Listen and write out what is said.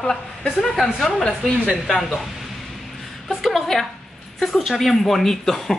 ¿Es una canción o me la estoy inventando? Pues como sea, se escucha bien bonito.